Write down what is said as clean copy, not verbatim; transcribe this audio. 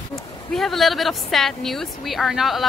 We have a little bit of sad news. We are not allowed.